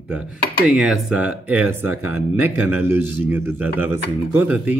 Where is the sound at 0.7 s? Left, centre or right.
Centre.